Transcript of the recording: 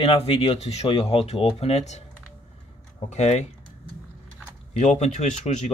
Enough video to show you how to open it. Okay, you open two screws, you